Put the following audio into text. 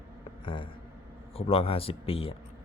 ครบรอบ 50 ปีอะ